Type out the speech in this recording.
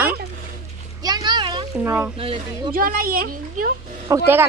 Ya no, ¿verdad? No. No le digo. Yo la llevé. Usted ganó.